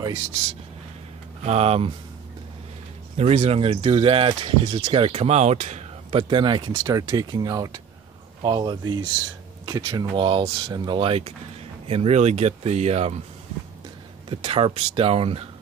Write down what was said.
Joists. The reason I'm going to do that is it's got to come out, but then I can start taking out all of these kitchen walls and the like and really get the tarps down.